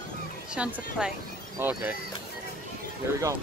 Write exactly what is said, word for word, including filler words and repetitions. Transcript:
She wants to play. Okay. Here we go.